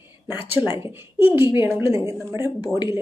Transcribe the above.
Natural ആയിരിക്കും. ഈ ഗീ വേണമെങ്കിൽ നിങ്ങൾക്ക് നമ്മുടെ ബോഡിയിൽ.